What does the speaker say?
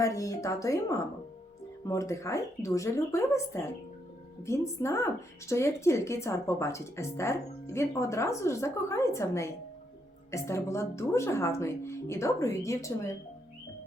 Її тато і мама. Мордехай дуже любив Естер. Він знав, що як тільки цар побачить Естер, він одразу ж закохається в неї. Естер була дуже гарною і доброю дівчиною.